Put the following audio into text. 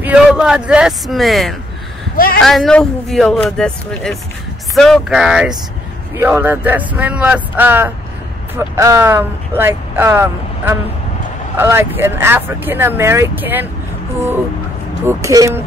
Viola Desmond. I know who Viola Desmond is. So guys, Viola Desmond was like an African American who came.